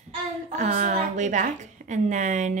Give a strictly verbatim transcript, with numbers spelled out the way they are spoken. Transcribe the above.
Um, uh, way back. And then